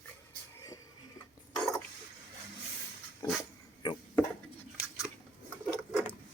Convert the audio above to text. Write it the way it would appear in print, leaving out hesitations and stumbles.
โอ้ยก